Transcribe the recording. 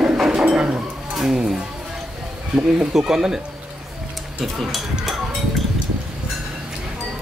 មុខទូកនហ្នឹងនេះ។